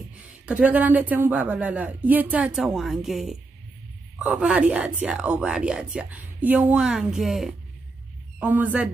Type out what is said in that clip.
Kati oyagala ndeetemu ba abalala? Ye taata wange, oba ali atya, oba ali atya, ye wange omuzadde.